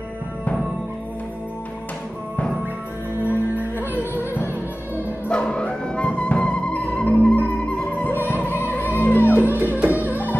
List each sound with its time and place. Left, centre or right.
3.3 s music: right
5.3 s music: centre; by 9.4 s left
9.4 s music: right